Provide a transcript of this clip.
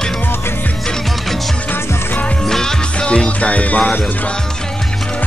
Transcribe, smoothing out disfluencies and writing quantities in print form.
Think I bottom.